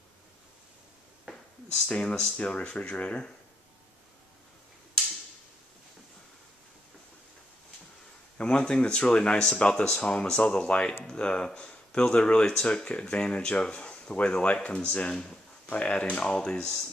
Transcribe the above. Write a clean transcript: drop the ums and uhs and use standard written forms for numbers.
Stainless steel refrigerator. And one thing that's really nice about this home is all the light. The builder really took advantage of the way the light comes in by adding all these